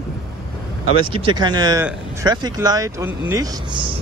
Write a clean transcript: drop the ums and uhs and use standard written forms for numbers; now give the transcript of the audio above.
Aber es gibt hier keine Traffic Light und nichts.